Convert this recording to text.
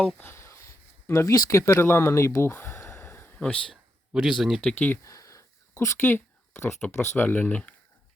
Навіски переламаний був. Ось врізані такі куски, просто просверлені.